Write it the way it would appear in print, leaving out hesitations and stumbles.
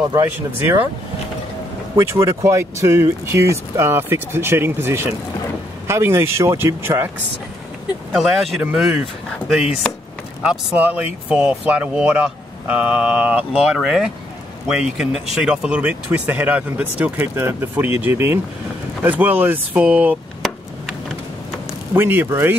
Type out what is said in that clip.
Calibration of 0, which would equate to Hugh's fixed sheeting position. Having these short Jibtracks allows you to move these up slightly for flatter water, lighter air, where you can sheet off a little bit, twist the head open, but still keep the foot of your jib in, as well as for windier breeze.